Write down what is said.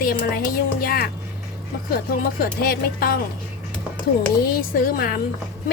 รียมอะไรให้ยุ่งยาก มะเขือทงมะเขือเทศไม่ต้อง ถุงนี้ซื้อมาไม่